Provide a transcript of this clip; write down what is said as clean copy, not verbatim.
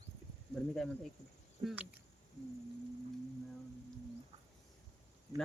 बरं, मी काय म्हणतो, ऐक. हम्म.